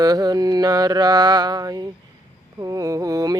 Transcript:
ญนารายณ์ ผู้ม